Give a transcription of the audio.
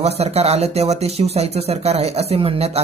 जेव्हा सरकार आलं तेव्हा ते शिवशाहीचं सरकार आहे असे म्हणण्यात.